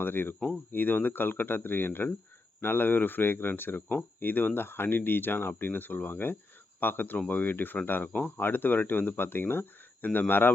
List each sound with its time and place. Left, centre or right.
0.0 s speech: left